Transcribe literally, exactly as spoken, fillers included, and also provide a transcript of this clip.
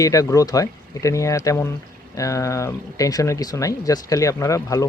এটা গ্রোথ হয়, এটা নিয়ে তেমন টেনশনের কিছু নাই। জাস্ট খালি আপনারা ভালো।